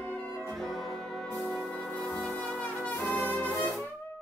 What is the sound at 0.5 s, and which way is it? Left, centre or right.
Music, centre.